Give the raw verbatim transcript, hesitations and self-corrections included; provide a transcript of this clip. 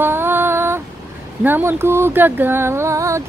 Namun ku gagal lagi.